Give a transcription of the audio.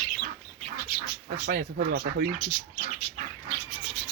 Teraz fajnie, co chodzą na te choinki.